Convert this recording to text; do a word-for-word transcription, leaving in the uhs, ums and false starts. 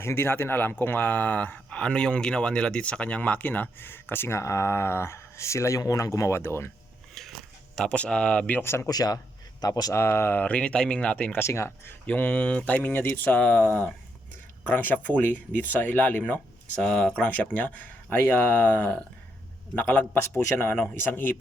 Hindi natin alam kung uh, ano yung ginawa nila dito sa kanyang makina kasi nga uh, sila yung unang gumawa doon. Tapos uh, binuksan ko siya, tapos uh, rini-timing natin kasi nga yung timing niya dito sa crankshaft pulley dito sa ilalim, no, sa crankshaft niya ay uh, nakalagpas po siya ng ano, isang ipin.